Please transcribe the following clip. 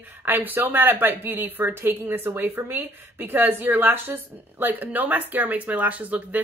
I'm so mad at Bite Beauty for taking this away from me because your lashes, like, no mascara makes my lashes look this.